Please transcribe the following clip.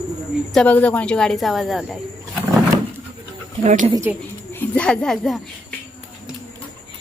जा बघ जा, कोणाच्या गाडीचा आवाज आलाय. त्याला वाटलं तुझे. जा जा जा.